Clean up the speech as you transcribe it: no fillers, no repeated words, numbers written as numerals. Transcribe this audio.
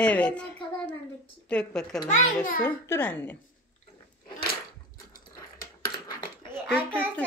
Evet. Ne kadar ben dökeyim. Dök bakalım Mirasu. Dur annem. Dök, dök, dök.